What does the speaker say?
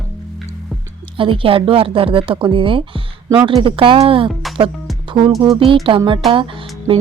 ಅದಕ್ಕೆ ಎರಡು ಅರ್ಧ ಅರ್ಧ ತಗೊಂಡಿದೆ ನೋಡ್ರಿ. ಇದಕ್ಕೆ ಫೂಲ್ಗೋಬಿ, ಟೊಮೆಟೊ.